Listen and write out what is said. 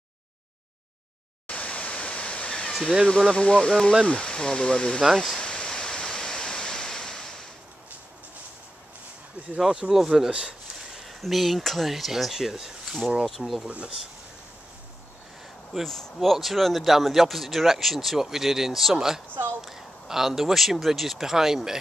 Today we're going to have a walk around Lymm while the weather's nice. This is autumn loveliness. Me included. There she is, more autumn loveliness. We've walked around the dam in the opposite direction to what we did in summer, and the Wishing Bridge is behind me.